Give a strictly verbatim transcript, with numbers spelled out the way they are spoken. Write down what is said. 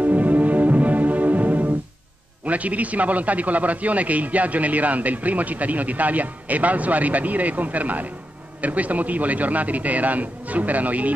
Una civilissima volontà di collaborazione che il viaggio nell'Iran del primo cittadino d'Italia è valso a ribadire e confermare. Per questo motivo le giornate di Teheran superano i limiti.